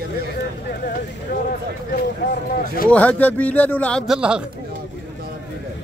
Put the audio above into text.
وهذا بلال ولا عبد الله؟